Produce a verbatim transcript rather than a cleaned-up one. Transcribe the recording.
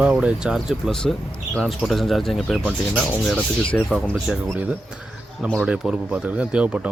உடைய charge plus transportation charge நீங்கள் பே பண்ணிட்டீங்கன்னா உங்கள் இடத்துக்கு சேஃபாக கொண்டு சேர்க்கக்கூடியது நம்மளுடைய பொறுப்பு. பார்த்துக்கிட்டு தேவைப்பட்டவங்க.